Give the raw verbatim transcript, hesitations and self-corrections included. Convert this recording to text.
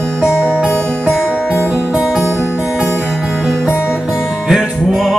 It was.